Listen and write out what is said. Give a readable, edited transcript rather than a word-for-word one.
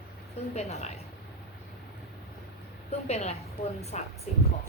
ซึ่งเป็นอะไร ซึ่งเป็นอะไร คนสัตว์สิ่งของ